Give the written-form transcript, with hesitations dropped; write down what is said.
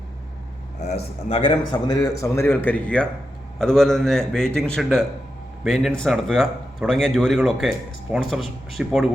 നഗരം സൗന്ദര്യവൽക്കരിക്കുക, അതുപോലെ തന്നെ waiting shed maintenance നടത്തുക തുടങ്ങിയ ജോലികളൊക്കെ സ്പോൺസർഷിപ്പോട്.